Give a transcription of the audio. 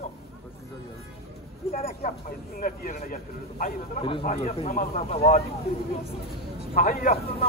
Yok. Bilerek yapmayız, sünnet yerine getiririz. Ayrıdır ama tahiyyat namazlarda vaciptir biliyorsunuz. Tahiyyat.